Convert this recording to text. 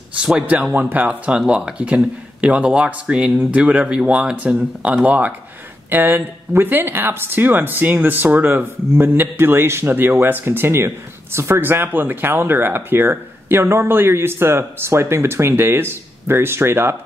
Swipe down one path to unlock. You can, on the lock screen, do whatever you want and unlock. And within apps too, I'm seeing this sort of manipulation of the OS continue. So for example, in the calendar app here, normally you're used to swiping between days, very straight up.